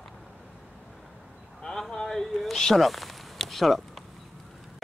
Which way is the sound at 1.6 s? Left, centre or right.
Centre.